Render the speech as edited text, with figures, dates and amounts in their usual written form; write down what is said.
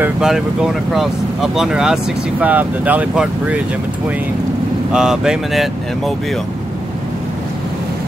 Everybody, we're going across up under I-65, the Dolly Parton Bridge in between Bay Minette and Mobile.